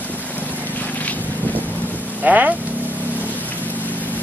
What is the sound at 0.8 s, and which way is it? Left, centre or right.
Boat, left.